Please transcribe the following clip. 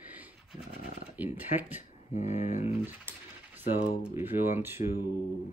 intact. And so if you want to